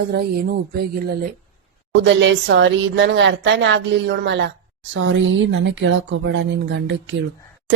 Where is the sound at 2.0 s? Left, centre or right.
Right.